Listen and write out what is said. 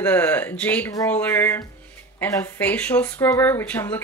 The jade roller and a facial scrubber, which I'm looking